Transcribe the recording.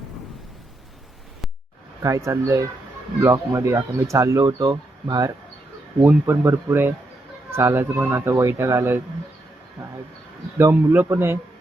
काय चाललंय ब्लॉकमध्ये? आता मी चाललो होतो बाहेर, ऊन पण भरपूर आहे, चालायचं पण आता वैताग आलं आहे, काय दमलं पण आहे.